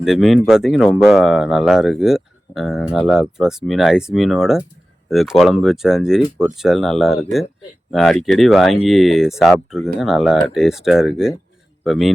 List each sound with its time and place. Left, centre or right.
0.0 s speech: centre